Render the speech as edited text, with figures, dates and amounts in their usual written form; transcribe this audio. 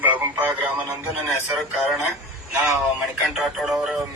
ಬೆಳಗುಂಪ ಗ್ರಾಮ ನಂದು. ನನ್ನ ಹೆಸರು ಕಾರಣ ನಾ ಮಣಿಕಂಠ ರಾಠೋಡ್ ಅವರ.